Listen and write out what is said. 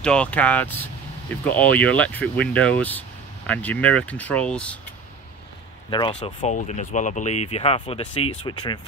Door cards, you've got all your electric windows and your mirror controls. They're also folding as well, I believe. Your half leather seats, which are in